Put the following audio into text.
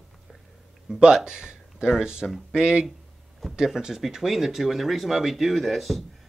But there is some big differences between the two, and the reason why we do this